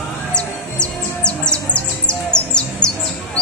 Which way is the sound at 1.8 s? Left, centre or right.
Centre.